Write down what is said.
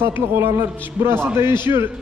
Satlık olanlar burası değişiyor.